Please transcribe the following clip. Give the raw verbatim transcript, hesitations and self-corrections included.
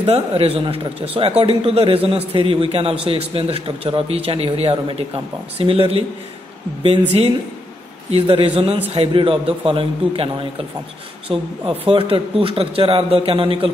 The resonance structure. So according to the resonance theory, we can also explain the structure of each and every aromatic compound. Similarly, benzene is the resonance hybrid of the following two canonical forms. So uh, first uh, two structure are the canonical.